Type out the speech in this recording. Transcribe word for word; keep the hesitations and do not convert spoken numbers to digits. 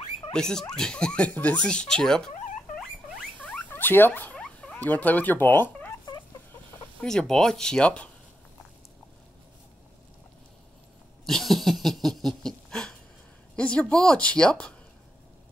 This is this is Chip. Chip, you wanna play with your ball? Here's your ball, Chip. Here's your ball, Chip.